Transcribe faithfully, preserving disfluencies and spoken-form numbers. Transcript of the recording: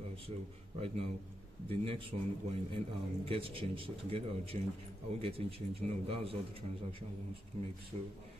So right now the next one, when um, gets change. So to get our change, are we getting change? No, that's all the transaction wants to make. So.